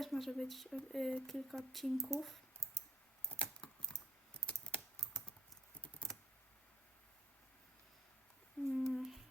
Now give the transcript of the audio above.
Też może być kilka odcinków.